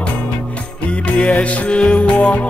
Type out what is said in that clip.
离别时我。